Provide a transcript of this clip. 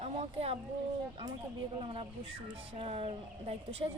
আমাকে বিয়ে করলে আমার আব্বুর চিকিৎসার দায়িত্ব সে।